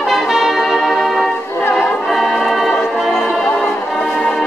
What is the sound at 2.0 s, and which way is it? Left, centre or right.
Music, centre.